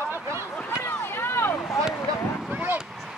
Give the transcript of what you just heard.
Somewhere else.